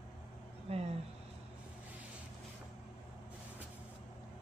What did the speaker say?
Man.